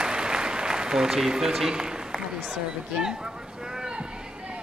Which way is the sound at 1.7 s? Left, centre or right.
Centre.